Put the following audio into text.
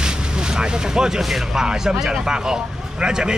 来，我就食200，啥物食200块？来食。